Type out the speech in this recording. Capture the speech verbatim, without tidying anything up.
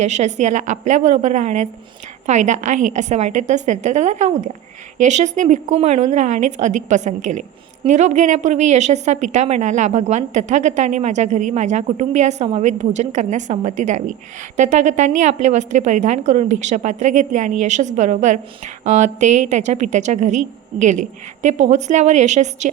यशस याला आपल्याबरोबर राहण्यात फायदा आहे असं वाटत असेल तर त्याला राहू द्या. यशसने भिक्खू म्हणून राहणेच अधिक पसंत केले. निरोप घेण्यापूर्वी यशसचा पिता म्हणाला, भगवान तथागताने माझ्या घरी माझ्या कुटुंबियासमवेत भोजन करण्यास संमती द्यावी. तथागतांनी आपले वस्त्रे परिधान करून भिक्षापात्र घेतले आणि यशसबरोबर ते त्याच्या पित्याच्या घरी गेले. ते पोहोचल्यावर यशसची.